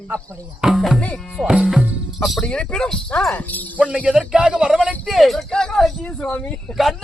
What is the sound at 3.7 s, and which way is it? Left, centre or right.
Speech, right.